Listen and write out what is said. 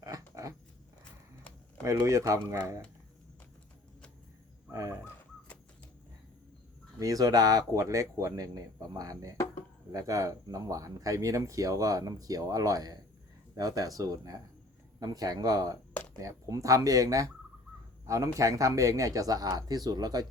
ไม่รู้จะทำไง เออ มีโซดาขวดเล็กขวดหนึ่งเนี่ยประมาณนี้ แล้วก็น้ำหวานใครมีน้ำเขียวก็น้ำเขียวอร่อย แล้วแต่สูตรนะ น้ำแข็งก็เนี่ยผมทำเองนะ เอาน้ำแข็งทำเองเนี่ยจะสะอาดที่สุดแล้วก็